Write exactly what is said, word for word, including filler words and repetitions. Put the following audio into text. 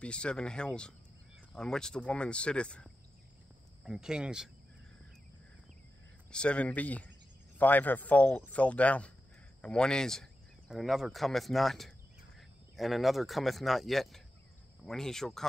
Be seven hills on which the woman sitteth, and kings seven be, five have fall, fell down, and one is, and another cometh not, and another cometh not yet. When he shall come.